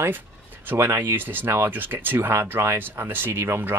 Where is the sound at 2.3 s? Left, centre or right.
Right.